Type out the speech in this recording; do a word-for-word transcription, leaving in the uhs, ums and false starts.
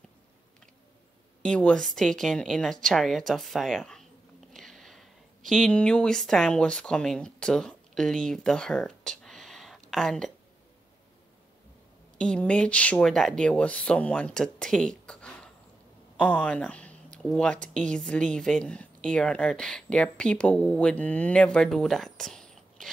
He was taken in a chariot of fire. He knew his time was coming to leave the earth. And he made sure that there was someone to take on what he's leaving here on earth. There are people who would never do that.